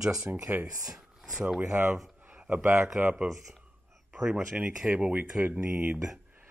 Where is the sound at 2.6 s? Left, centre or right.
Right.